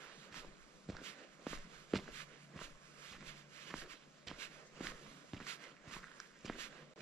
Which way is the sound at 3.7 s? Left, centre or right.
Centre.